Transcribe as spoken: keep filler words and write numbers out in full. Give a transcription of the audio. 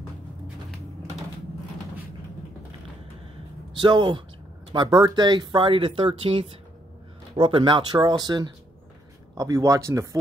So, it's my birthday, Friday the thirteenth. We're up in Mount Charleston. I'll be watching the full.